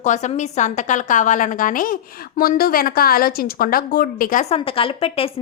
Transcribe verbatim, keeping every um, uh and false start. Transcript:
కోసం మీ సంతకాలు కావాలనగానే ముందు వెనక ఆలోచించకుండా గుడ్డిగా సంతకాలు పెట్టేసింది.